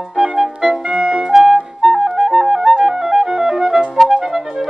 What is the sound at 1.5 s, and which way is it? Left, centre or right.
Clarinet, centre.